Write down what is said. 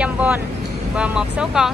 200V và một số con.